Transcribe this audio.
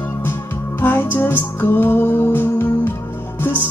I just called to